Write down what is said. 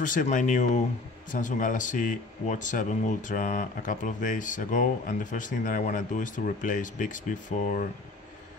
Received my new Samsung Galaxy Watch 7 Ultra a couple of days ago, and the first thing that I want to do is to replace Bixby for